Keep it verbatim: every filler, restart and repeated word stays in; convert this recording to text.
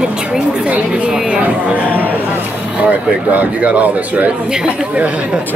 The drinks are here. All right, big dog, you got all this, right?